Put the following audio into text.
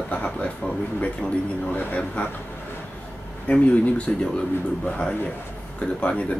Tahap level wingback yang diingin oleh Ten Hag, MU ini bisa jauh lebih berbahaya ke depannya. Dan